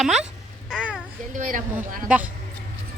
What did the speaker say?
అమ్మా దా.